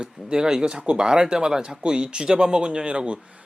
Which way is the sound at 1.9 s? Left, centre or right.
Right.